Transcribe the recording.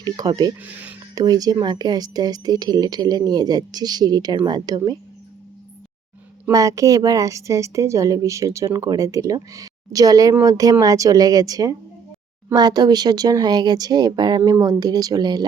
ঠিক হবে। তো এই যে মাকে আস্তে আস্তে ঠেলে ঠেলে নিয়ে যাচ্ছি সিঁড়িটার মাধ্যমে। মাকে এবার আস্তে আস্তে জলে বিসর্জন করে দিল। জলের মধ্যে মা চলে গেছে। মা তো বিসর্জন হয়ে গেছে। এবার আমি মন্দিরে চলে এলাম।